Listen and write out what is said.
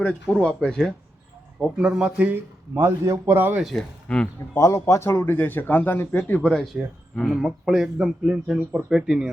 Average પૂરું આપે છે. ઓપનરમાંથી માલ જે ઉપર આવે છે એ પાલો પાછળ ઉડી જાય છે, કાંધાની પેટી ભરાય છે અને મગફળી એકદમ ક્લીન થઈને ઉપર પેટીની.